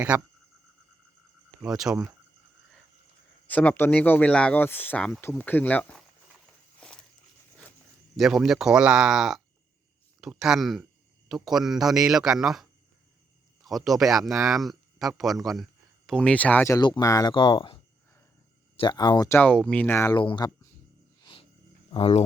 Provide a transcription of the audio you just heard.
ครับ รอชม สำหรับตอนนี้ก็เวลาก็ 3 ทุ่มครึ่งแล้ว เดี๋ยวผมจะขอลา ทุกท่านทุกคนเท่านี้แล้วกันเนาะ ขอตัวไปอาบน้ำพักผ่อนก่อน พรุ่งนี้เช้าจะลุกมาแล้วก็ จะเอาเจ้ามีนาลงครับ เอาลง